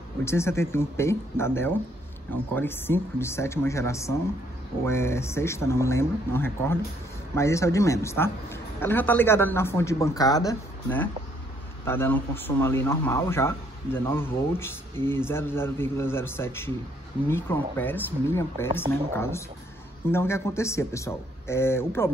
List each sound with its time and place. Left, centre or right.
0.2 s speech: centre